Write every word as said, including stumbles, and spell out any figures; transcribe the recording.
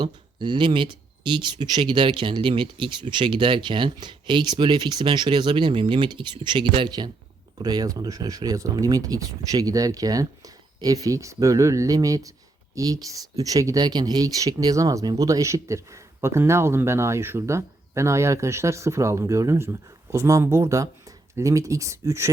Limit x üçe giderken, limit x üçe giderken hx bölü fx'i ben şöyle yazabilir miyim? Limit x üçe giderken, buraya yazmadım, şöyle şuraya yazalım. Limit x üçe giderken fx bölü limit x üçe giderken hx şeklinde yazamaz mıyım? Bu da eşittir. Bakın ne aldım ben a'yı şurada? Ben a'yı arkadaşlar sıfır aldım, gördünüz mü? O zaman burada limit x üçe